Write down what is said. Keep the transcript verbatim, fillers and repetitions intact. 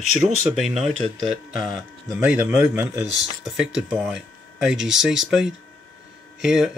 It should also be noted that uh, the meter movement is affected by A G C speed. Here.